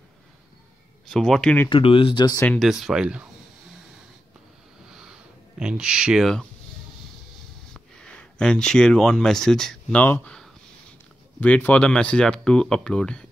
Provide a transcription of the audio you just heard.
So what you need to do is just send this file and share on message. Now wait for the message app to upload.